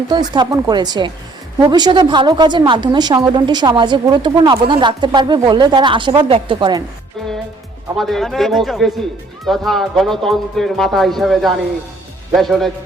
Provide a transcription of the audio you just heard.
স্থাপন করেছে। ভবিষ্যতে ভালো কাজের মাধ্যমে সংগঠনটি সমাজে গুরুত্বপূর্ণ অবদান রাখতে পারবে বলে তারা আশাবাদ ব্যক্ত করেন। আমাদের ডেমোক্রেসি তথা গণতন্ত্রের মাতা হিসেবে জানি দেশনেত্রী।